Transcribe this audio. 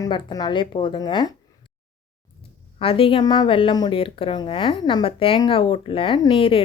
பயன்படுத்தினாலே போதுங்க. அதிகமாக வெள்ளை முடி இருக்கிறவங்க நம்ம தேங்காய் ஓட்டில் நீர்.